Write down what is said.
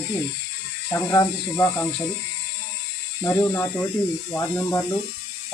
సంక్రాంతి శుభాకాంక్షలు. మరియు నా తోటి వార్డు మెంబర్లు.